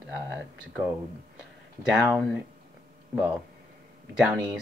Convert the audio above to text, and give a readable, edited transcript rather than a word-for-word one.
to go down, well, down east.